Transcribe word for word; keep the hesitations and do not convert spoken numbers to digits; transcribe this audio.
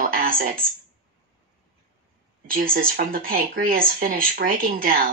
Acids. Juices from the pancreas finish breaking down.